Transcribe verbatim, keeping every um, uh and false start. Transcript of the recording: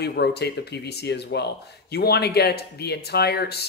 Rotate the P V C as well. You wanna get the entire